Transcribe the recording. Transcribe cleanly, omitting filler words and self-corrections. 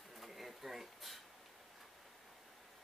At night.